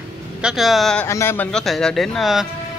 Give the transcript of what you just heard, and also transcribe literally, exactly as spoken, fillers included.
Các uh, anh em mình có thể là đến uh,